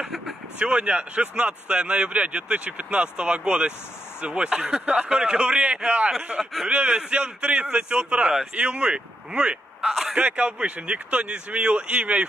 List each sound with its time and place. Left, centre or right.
0.6 s speech: right
6.4 s speech: centre
6.7 s speech: centre
9.8 s a sound: centre
10.1 s speech: right